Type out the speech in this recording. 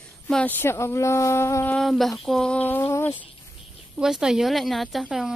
Masya Allah, Mbah Kus. Wes to ya lek nyacah kaya.